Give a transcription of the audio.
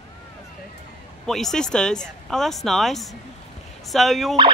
What, your sisters? Yeah. Oh, that's nice. So you're all